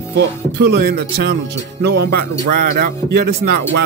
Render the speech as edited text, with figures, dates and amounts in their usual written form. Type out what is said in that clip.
Fuck, pillar in the challenger. No, I'm about to ride out. Yeah, that's not why.